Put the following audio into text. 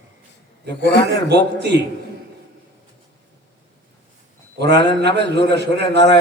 যে কোরআনের ভক্তি, কোরআনের নামে জোরে সোরে নারায়।